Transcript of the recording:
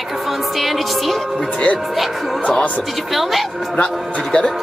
Microphone stand. Did you see it? We did. Isn't that cool? It's awesome. Did you film it? Not, did you get it?